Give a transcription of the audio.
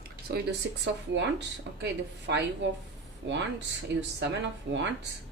So ಇದು six of wands, okay. ಇದು five of wands, ಇದು seven of wands.